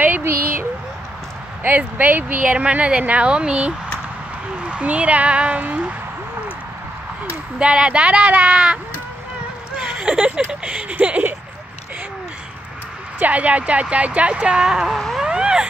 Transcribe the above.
Baby. Es Baby, hermana de Naomi. Mira. Dara, dara, da. Cha, cha, cha, cha, cha, cha.